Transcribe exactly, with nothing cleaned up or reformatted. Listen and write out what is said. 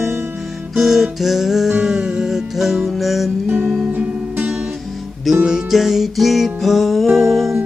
เพื่อเธอเท่านั้น ด้วยใจที่พร้อม